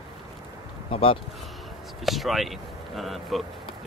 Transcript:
Not bad. It's frustrating, but.